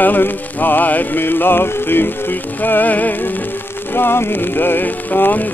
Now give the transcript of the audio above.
Inside me, love seems to say, someday, someday.